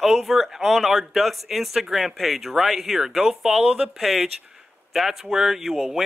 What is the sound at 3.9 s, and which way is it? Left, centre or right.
Speech, centre.